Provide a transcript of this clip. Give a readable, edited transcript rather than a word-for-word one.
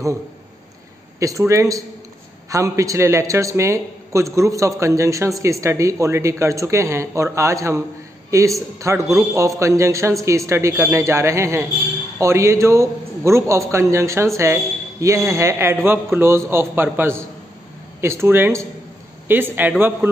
हूँ। स्टूडेंट्स, हम पिछले लेक्चर्स में कुछ groups of conjunctions की स्टडी ऑलरेडी कर चुके हैं और आज हम इस third group of conjunctions की स्टडी करने जा रहे हैं। और ये जो group of conjunctions है यह है adverb clause of purpose. Students, इस एडवर्ब